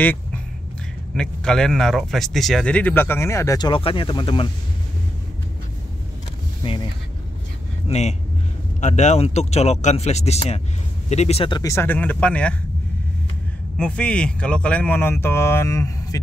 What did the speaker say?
Ini kalian naruh flash disk ya. Jadi di belakang ini ada colokannya teman-teman. Nih, nih. Nih, ada untuk colokan flash disknya. Jadi bisa terpisah dengan depan ya. Movie, kalau kalian mau nonton video.